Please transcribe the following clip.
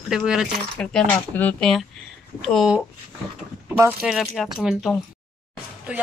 कपड़े वगैरह चेंज करते हैं, नहाते धोते हैं, तो बस फिर अभी आपसे मिलता हूँ। तो।